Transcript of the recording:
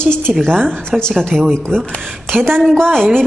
CCTV가 설치가 되어 있고요. 계단과